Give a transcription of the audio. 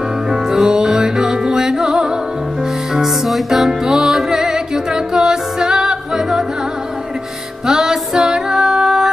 Doy lo bueno, soy tan pobre que otra cosa puedo dar. Pasará.